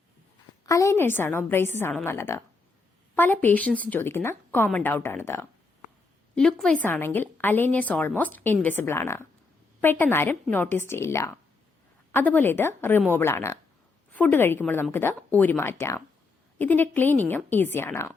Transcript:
Aligners ആണോ braces ആണോ നല്ലത്? പല പേഷ്യൻസും ചോദിക്കുന്ന കോമൺ ഡൗട്ടാണിത്. ലുക്ക് വൈസ് ആണെങ്കിൽ aligners almost invisible ആണ്. പെട്ടെന്നാരും നോട്ടീസ് ചെയ്യില്ല. അതുപോലെ ഇത് റിമൂവബിൾ ആണ്. ഫുഡ് കഴിക്കുമ്പോൾ നമുക്കിത് ഊരി മാറ്റാം. ഇതിന്റെ ക്ലീനിങ്ങും ഈസിയാണ്.